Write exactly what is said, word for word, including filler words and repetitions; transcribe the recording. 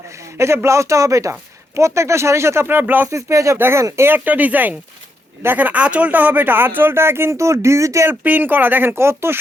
এই যে ব্লাউজটা হবে এটা, প্রত্যেকটা শাড়ির সাথে আপনারা ব্লাউজ পিস পেয়ে যাবেন। দেখেন এই একটা ডিজাইন, দেখেন আঁচলটা হবে এটা, আঁচলটা কিন্তু ডিজিটাল প্রিন্ট করা। দেখেন কত।